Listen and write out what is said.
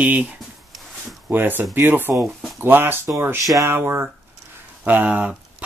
With a beautiful glass door shower,